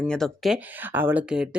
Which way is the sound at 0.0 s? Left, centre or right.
Centre.